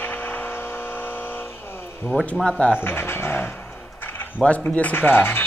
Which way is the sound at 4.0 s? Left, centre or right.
Left.